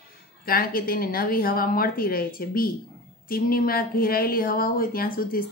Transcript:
કારણ કે તેને નવી હવા મળતી રહે છે. બી, ચીમનીમાં ઘેરાયેલી હવા હોય ત્યાં સુધી.